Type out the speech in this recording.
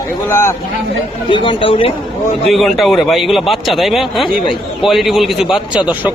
এগুলা 2 ঘন্টা উড়ে। 2 ঘন্টা উড়ে। ভাই, এগুলো বাচ্চা তাই ভাই? হ্যাঁ। জি ভাই। কোয়ালিটি ফুল কিছু বাচ্চা দর্শক।